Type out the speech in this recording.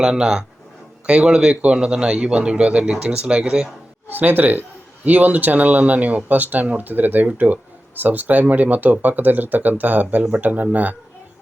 ಕೈಗೊಳ್ಳಬೇಕು ಅನ್ನೋದನ್ನು ಈ ಒಂದು ವಿಡಿಯೋದಲ್ಲಿ ತಿಳಿಸಲಾಗಿದೆ. ಸ್ನೇಹಿತರೆ, ಈ ಒಂದು ಚಾನಲನ್ನು ನೀವು ಫಸ್ಟ್ ಟೈಮ್ ನೋಡ್ತಿದ್ರೆ ದಯವಿಟ್ಟು ಸಬ್ಸ್ಕ್ರೈಬ್ ಮಾಡಿ ಮತ್ತು ಪಕ್ಕದಲ್ಲಿರ್ತಕ್ಕಂತಹ ಬೆಲ್ ಬಟನನ್ನು.